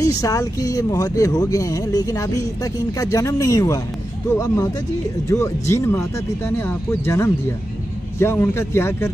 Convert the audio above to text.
साल के ये महोदय हो गए हैं, लेकिन अभी तक इनका जन्म नहीं हुआ है। तो अब माता जी, जो जिन माता पिता ने आपको जन्म दिया, क्या उनका त्याग कर?